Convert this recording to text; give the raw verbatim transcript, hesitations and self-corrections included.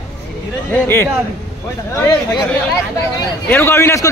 ए ए रुको, अविनाश को।